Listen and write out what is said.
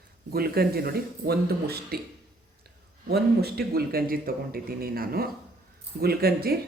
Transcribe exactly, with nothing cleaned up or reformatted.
ಗುಲ್ಗಂಜಿ ನೋಡಿ, ಒಂದು ಮುಷ್ಟಿ ಒಂದು ಮುಷ್ಟಿ ಗುಲ್ಗಂಜಿ ತೊಗೊಂಡಿದ್ದೀನಿ ನಾನು. ಗುಲ್ಗಂಜಿ.